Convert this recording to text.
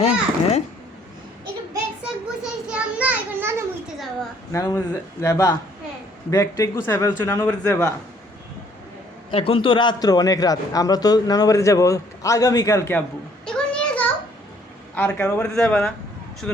হ্যাঁ। এটা ব্যাগ স্যাগ গুছাইছিলাম না, এখন নানু বইতে যাওয়া। নানু বাড়িতে যাবা? হ্যাঁ। ব্যাগ ট্যাগ গুছাই ফেলছো, নানু বাড়িতে যাবা? এখন তো রাত্র, অনেক রাত, আমরা তো নানু বাড়িতে যাবো আগামীকালকে আব্বু। এখন নিয়ে যাও। আর কারো বাড়িতে যাবা না? শুধু।